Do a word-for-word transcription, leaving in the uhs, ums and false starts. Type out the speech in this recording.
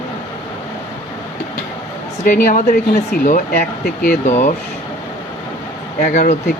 শ্রেণী আমাদের এখানে ছিল এক থেকে দশ, এগারো থেকে।